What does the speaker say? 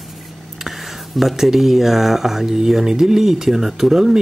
Batteria agli ioni di litio naturalmente.